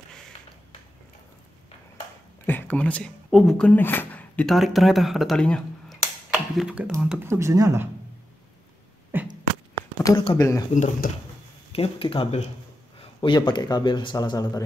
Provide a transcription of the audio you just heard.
Kemana sih? Oh bukan nih, ditarik ternyata ada talinya. Aku pikir pakai tangan tapi nggak bisa nyala. Atau ada kabelnya? Bentar, bentar. Kayaknya pakai kabel. Oh iya pakai kabel, salah-salah tadi.